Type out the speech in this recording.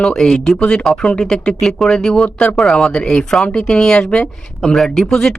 এই ডিপোজিট অপশনটিতে একটি ক্লিক করে দিব। তারপর আমাদের এই ফর্মটিতে নিয়ে আসবে। আমরা ডিপোজিট।